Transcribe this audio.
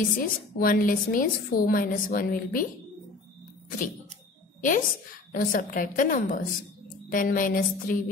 This is 1 less means 4 minus 1 will be 3. Yes. Now subtract the numbers. 10 minus 3.